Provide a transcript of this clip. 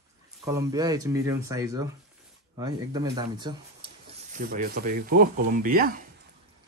Colombia, यो चाहिँ medium size हो है, एकदमै दामी छ। त्यो भयो तपाईँको कोलम्बिया।